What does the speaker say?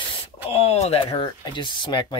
Oh, that hurt. I just smacked my